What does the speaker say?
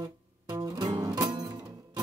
(no speech)